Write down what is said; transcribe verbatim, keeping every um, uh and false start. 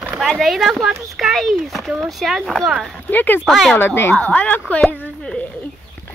Mas aí na foto os caídos, que eu vou achar agora. E aqueles papel lá dentro? Olha a coisa.